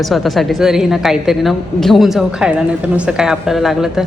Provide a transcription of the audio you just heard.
स्वतःसाठी तरी ना काहीतरी ना घेऊन जाऊ खायला, नाही तर नुसतं काय आपल्याला लागलं तर.